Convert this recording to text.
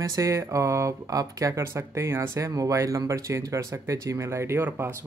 में से आप क्या कर सकते हैं, यहाँ से mobile number change कर सकते हैं, जीमेल आईडी और पासवर्ड।